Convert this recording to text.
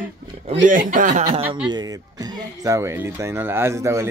Bien, bien. Esta abuelita y no la hace, esta abuelita.